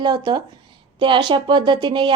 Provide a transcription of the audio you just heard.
होतं ते अशा पद्धतीने.